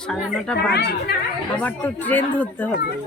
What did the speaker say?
9:30 বাজে, আবার তো ট্রেন ধরতে হবে।